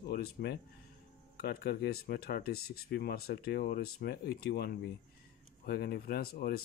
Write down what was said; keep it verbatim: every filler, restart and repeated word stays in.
और इसमें काट करके इसमें थर्टी सिक्स भी मार सकते हैं और इसमें एटी वन भी होगा नहीं फ्रेंड्स। और इस।